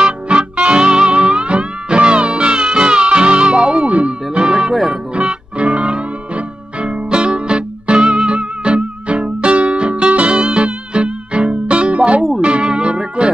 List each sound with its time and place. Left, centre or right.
0.0 s music: right
5.1 s music: right